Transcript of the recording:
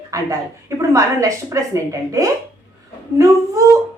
అంటారు. ఇప్పుడు మనం నెక్స్ట్ ప్రశ్న ఏంటంటే, నువ్వు.